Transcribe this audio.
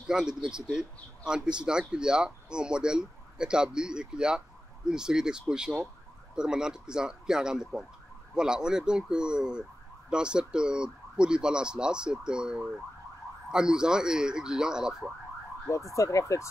Grande diversité en décidant qu'il y a un modèle établi et qu'il y a une série d'expositions permanentes qui en rendent compte. Voilà, on est donc dans cette polyvalence-là, c'est amusant et exigeant à la fois. Dans toute cette réflexion.